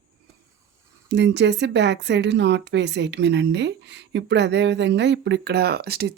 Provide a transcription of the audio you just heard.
దించేసి back side not వేసేయటమేనండి. ఇప్పుడు అదేవిధంగా ఇప్పుడు ఇక్కడ స్టిచ్.